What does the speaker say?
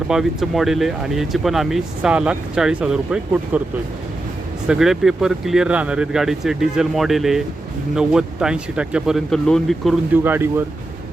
22चं model आहे आणि याची पण आम्ही 6,40,000 रुपये कोट करतोय. सगळे पेपर क्लिअर राहणार आहेत गाडीचे. डिझेल मॉडेल आहे. 90-80 टक्क्यापर्यंत लोन बी करून देऊ गाडीवर.